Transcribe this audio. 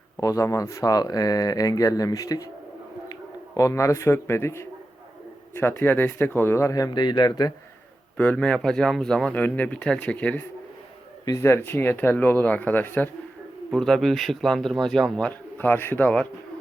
O zaman engellemiştik. Onları sökmedik. Çatıya destek oluyorlar. Hem de ileride bölme yapacağımız zaman önüne bir tel çekeriz. Bizler için yeterli olur arkadaşlar. Burada bir ışıklandırma cam var. Karşıda var.